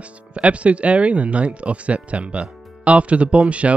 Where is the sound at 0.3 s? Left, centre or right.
Right.